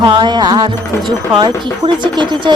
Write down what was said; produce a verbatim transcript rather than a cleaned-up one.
হয় আর পুজো হয়, কি করে যে কেটে যায়।